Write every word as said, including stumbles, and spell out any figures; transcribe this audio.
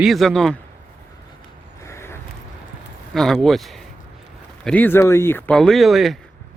Різано. А, ось. Різали їх, палили.